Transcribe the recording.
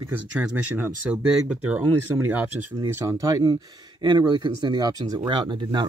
because the transmission hump's so big, but there are only so many options for the Nissan Titan, and I really couldn't stand the options that were out, and I did not